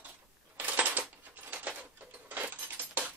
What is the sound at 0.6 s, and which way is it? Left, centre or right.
Coin, right.